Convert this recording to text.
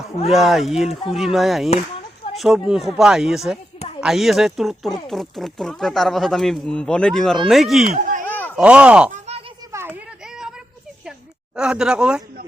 খুৰা আহিল, খুৰীমাই আহিল, চব সোপা আহি আছে, আহি আছে, তোৰ তোৰ তোৰ তোৰ তোৰ। তাৰ পাছত আমি বনাই দিম আৰু নে কি? অ দাদা, ক'বা।